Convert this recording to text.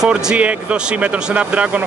4G έκδοση με τον Snapdragon.